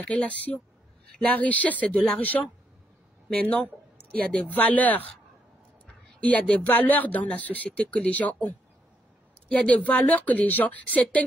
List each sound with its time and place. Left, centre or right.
0.0 s speech: centre
3.4 s a woman's voice: centre
6.2 s speech: centre